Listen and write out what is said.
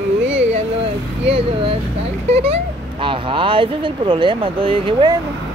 Mire, ya no quiero estar. Ajá, ese es el problema. Entonces dije, bueno.